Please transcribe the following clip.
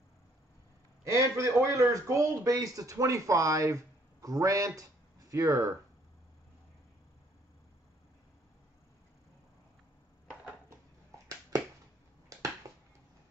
And for the Oilers, gold base to 25, Grant Fuhr.